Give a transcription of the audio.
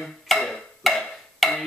Triplet, 3.